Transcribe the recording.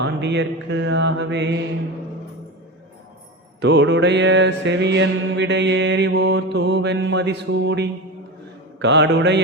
பாண்டியர்க்கு ஆகவே. தோடுடைய செவியன் விடையேறி ஓர் தூவென் மதிசூடி காடுடைய.